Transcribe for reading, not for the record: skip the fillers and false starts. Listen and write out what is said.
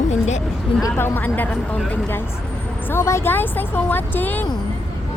Hindi pa umaandar ang fountain, guys. So bye guys, thanks for watching.